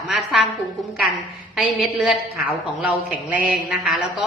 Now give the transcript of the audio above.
มารถสร้างภูมิคุ้มกันให้เม็ดเลือดขาวของเราแข็งแรงนะคะ แล้วก็